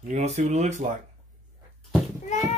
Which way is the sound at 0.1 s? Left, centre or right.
Right.